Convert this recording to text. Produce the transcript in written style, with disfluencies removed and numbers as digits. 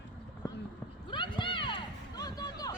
그렇지! 또, 또, 또!